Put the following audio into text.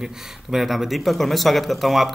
तो मेरा नाम है दीपक और मैं स्वागत करता हूं आपका।